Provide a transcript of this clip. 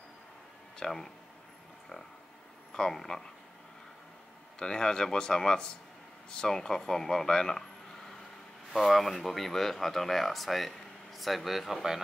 ຈ້ຳ com ເນາະ. ຕົວນີ້ເຮົາຈະບໍ່ສາມາດສົ່ງຂໍ້ຄວາມອອກໄດ້ເນາະ ເພາະວ່າມັນບໍ່ມີເບີ ເຮົາຕ້ອງໄດ້ເອົາໃສ່ເບີເຂົ້າໄປເນາະ.